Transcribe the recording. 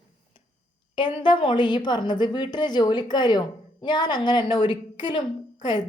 എന്താ മോളെ ഈ പറഞ്ഞത്? വീട്ടിലെ ജോലിക്കാരിയോ? ഞാൻ അങ്ങനെ എന്നെ ഒരിക്കലും കരുതി.